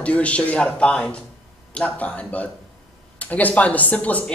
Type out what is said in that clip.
Do is show you how to find, not find, but I guess find the simplest